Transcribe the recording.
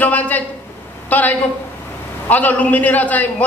जवान चाहिँ तराईको अझ लुम्बिनी र चाहिँ।